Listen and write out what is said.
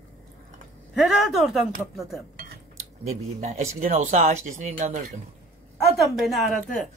Herhalde oradan topladım. Ne bileyim ben. Eskiden olsa ağaç desine inanırdım. Adam beni aradı.